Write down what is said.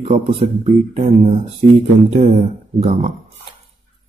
Opposite beta and சிக்கு வந்துட்டு gamma.